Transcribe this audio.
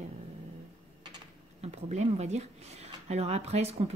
un problème, on va dire. Alors après, ce qu'on peut